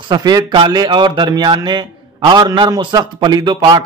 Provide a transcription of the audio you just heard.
सफ़ेद, काले और दरमियाने और नर्म सख्त पलीदो पाक।